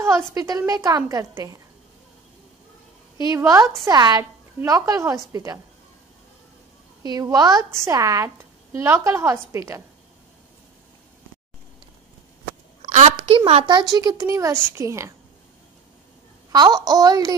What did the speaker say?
Hospital में काम करते हैं। He works at local hospital. He works at local hospital. आपकी माताजी कितनी वर्ष की हैं? How old